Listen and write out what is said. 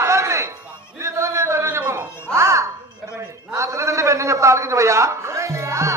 నీ తల్లిదండ్రులు చెప్పము. నా తల్లిదండ్రులు పేరు నేను చెప్తా, ఆలకించవయ్యా.